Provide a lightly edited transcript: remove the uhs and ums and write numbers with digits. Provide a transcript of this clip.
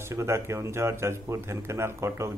Jharsuguda, Keonjhar, Jajpur, Dhenkanal, Cuttack.